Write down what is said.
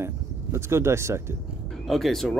Let's go dissect it. Okay, so